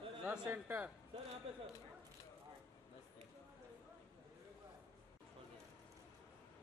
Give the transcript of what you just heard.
Sir centre. Sir यहाँ पे sir. बस। छोड़ दिया।